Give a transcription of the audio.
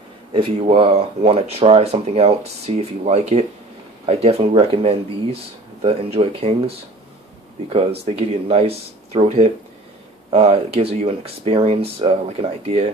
If you want to try something out, see if you like it, I definitely recommend these, the Enjoi Kings, because they give you a nice throat hit. It gives you an experience, like an idea.